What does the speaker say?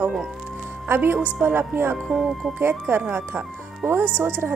हो। अभी उस पल अपनी आंखों को कैद कर रहा था। वह सोच रहा।